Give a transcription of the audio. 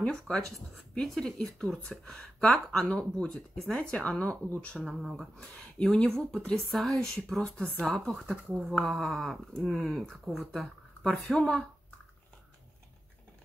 В качество в Питере и в Турции. Как оно будет. И знаете, оно лучше намного. И у него потрясающий просто запах такого какого-то парфюма.